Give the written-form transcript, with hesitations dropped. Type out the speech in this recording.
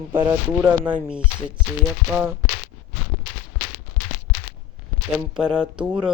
Температура на місяці яка? Температура.